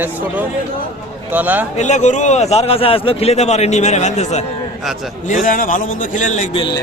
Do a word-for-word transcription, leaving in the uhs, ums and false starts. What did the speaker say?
ছোট তলা। এলে গরু যার কাছে আসলো খিলেতে পারেনি, মেরে ফেলতেছে। আচ্ছা। নিয়ে যায় না, ভালো মন্দ খিলেন লাগবে এলে।